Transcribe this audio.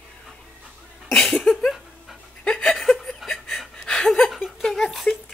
鼻に毛がついて。